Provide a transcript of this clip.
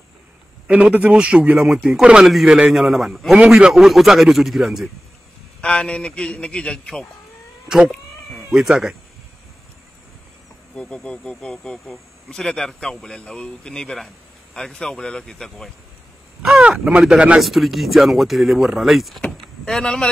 Ene go tetse bosweu ela mo teng. Kore bana le irela eng ya lona bana? Go mo go ira o tsaya kae dilo tse o di dirang tse? A ne ke ja choko. Choko. O e tsaya kae? Ko. Mosadi a ka re ka go bolelela, o ke neighbor ame. A re ke se ka go bolelela ke tsaya ko wena. Ah, nna malita ka nna ke se tlhole ke itse yanong go thelele borra la itse. Eh, na le.